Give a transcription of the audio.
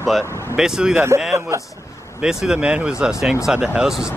But basically that man was, basically the man who was standing beside the house was